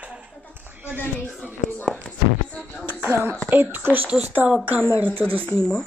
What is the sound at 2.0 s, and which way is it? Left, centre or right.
Speech, centre.